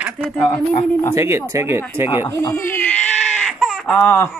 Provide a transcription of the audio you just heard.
ถือถือถือนี่นี่นี่ Take it, take it, take it. นี่นี่นี่นี่ อ่า